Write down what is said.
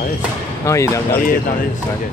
Oh, you don't know. Yeah, that is. Okay.